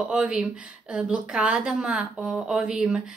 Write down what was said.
O ovim blokadama, o ovim